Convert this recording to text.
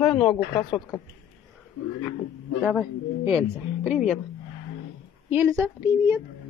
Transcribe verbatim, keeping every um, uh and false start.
Твою ногу, красотка. Давай. Эльза, привет. Эльза, привет.